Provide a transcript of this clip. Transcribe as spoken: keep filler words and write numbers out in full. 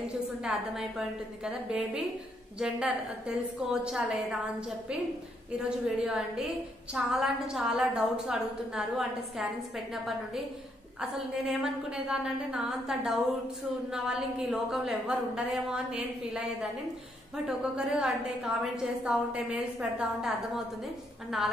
చూస్తుంటే అర్థమైపోయి ఉంటుంది కదా, బేబీ జెండర్ తెలుసుకోవచ్చా లేదా అని చెప్పి ఈరోజు వీడియో అండి. చాలా అంటే చాలా డౌట్స్ అడుగుతున్నారు. అంటే స్కానింగ్స్ పెట్టినప్పటి నుండి అసలు నేనేమనుకునేదాన్ని అంటే నా అంత డౌట్స్ ఉన్న వాళ్ళు ఇంక ఈ లోకంలో ఎవ్వరు ఉండరేమో అని నేను ఫీల్ అయ్యేదాన్ని. బట్ ఒక్కొక్కరు అంటే కామెంట్ చేస్తూ ఉంటే, మెయిల్స్ పెడతా ఉంటే అర్థమవుతుంది. అండ్ నా